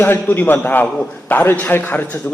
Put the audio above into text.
할 도리만 다 하고 나를 잘 가르쳐주고.